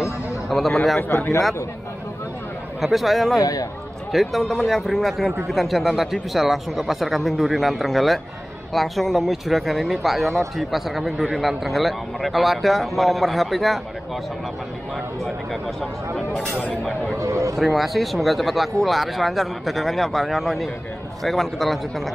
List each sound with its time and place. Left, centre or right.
0.5 s speech: centre
2.8 s speech: centre
3.3 s a man's voice: left
4.1 s speech: centre
16.2 s speech: centre
17.2 s speech: right
17.6 s speech: centre